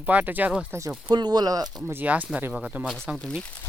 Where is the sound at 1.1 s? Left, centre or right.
Right.